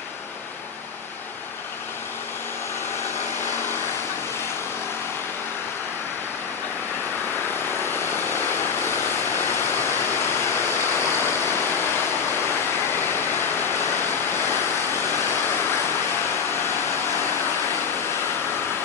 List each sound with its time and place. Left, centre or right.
8.3 s waves: left
10.7 s waterfall: left
13.1 s waves: left